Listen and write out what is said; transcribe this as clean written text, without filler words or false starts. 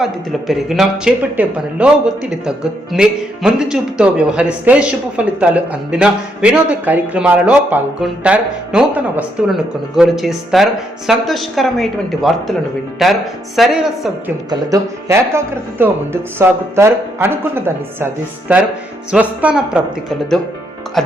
బాధ్యతలు పెరిగిన చేపట్టే పనుల్లో ఒత్తిడి తగ్గుతుంది. ముందు చూపుతో వ్యవహరిస్తే శుభ ఫలితాలు అందిన వినోద కార్యక్రమాలలో పాల్గొంటారు. నూతన వస్తువులను కొనుగోలు చేస్తారు. సంతోషకరమైనటువంటి వార్తలను వింటారు. శరీర సౌఖ్యం కలదు. ఏకాగ్రతతో ముందుకు సాగుతారు. అనుకున్న దాన్ని సాధిస్తారు. స్వస్థాన ప్రాప్తి కలదు.